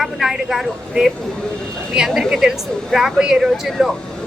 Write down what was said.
నాయుడు గారు రేపు మీ అందరికీ తెలుసు, రాబోయే రోజుల్లో.